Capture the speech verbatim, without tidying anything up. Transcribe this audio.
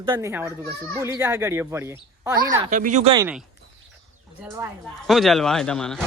જ નહીં આવડતું કશું, ભૂલી જાય ઘડીએ પડીએ. અહીં નાખે, બીજું કઈ નહીં. હું જલવા હે તમારા.